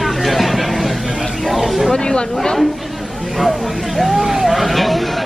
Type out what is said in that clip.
What do you want, noodle?